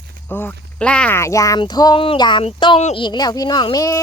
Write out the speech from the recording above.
ออกล่ายามทงยามตรงอีกแล้วพี่น้องแม่